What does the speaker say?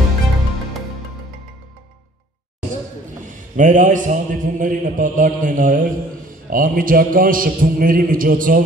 Մեր այս հանդիպումների նպատակն է նաև անմիջական շփումների միջոցով։